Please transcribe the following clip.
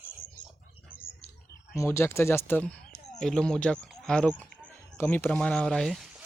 मोजॅकचा जास्त, yellow mosaic हा रोग कमी प्रमाणावर आहे.